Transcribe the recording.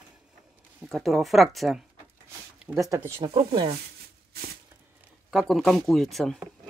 У которого фракция достаточно крупная. Как он комкуется.